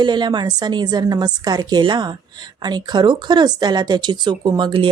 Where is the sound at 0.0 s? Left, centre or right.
Centre.